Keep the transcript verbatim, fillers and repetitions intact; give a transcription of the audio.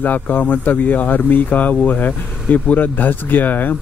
इलाका, मतलब ये आर्मी का वो है, ये पूरा धंस गया है।